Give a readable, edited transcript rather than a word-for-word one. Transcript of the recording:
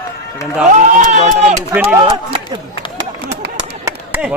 সেখান থেকে আবির কিন্তু বলটাকে লুফে নিল।